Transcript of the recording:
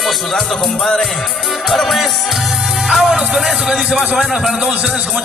Sudando, compadre. Ahora pues, vámonos con eso que dice más o menos para todos ustedes. Como